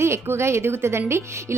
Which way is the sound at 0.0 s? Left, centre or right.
Right.